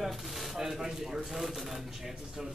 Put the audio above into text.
And if I can get your toads and then Chance's toads.